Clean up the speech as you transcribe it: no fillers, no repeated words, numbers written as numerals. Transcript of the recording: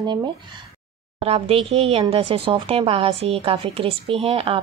में। और आप देखिए ये अंदर से सॉफ्ट हैं, बाहर से ये काफ़ी क्रिस्पी हैं। आप।